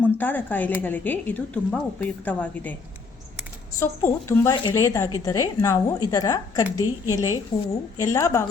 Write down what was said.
ಮುಂತಾದ ಕಾಯಿಲೆಗಳಿಗೆ ಇದು ತುಂಬ ಉಪಯುಕ್ತವಾಗಿದೆ. ಸೊಪ್ಪು ತುಂಬ ಎಳೆಯದಾಗಿದ್ದರೆ ನಾವು ಇದರ ಕಡ್ಡಿ, ಎಲೆ, ಹೂವು ಎಲ್ಲ ಭಾಗ.